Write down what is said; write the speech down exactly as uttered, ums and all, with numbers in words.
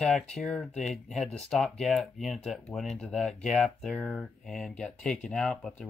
Here, they had the stopgap unit that went into that gap there and got taken out, but there